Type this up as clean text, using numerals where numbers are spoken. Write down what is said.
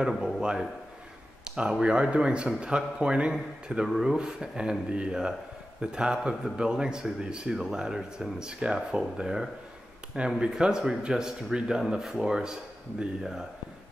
Incredible light. We are doing some tuckpointing to the roof and the top of the building, so you see the ladders and the scaffold there. And because we've just redone the floors, the